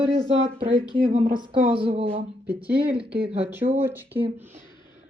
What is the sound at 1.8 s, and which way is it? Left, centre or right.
Speech, right.